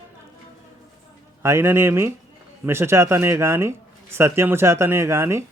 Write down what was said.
అయిననేమి మిషచేతనే గాని సత్యము చేతనే గాని.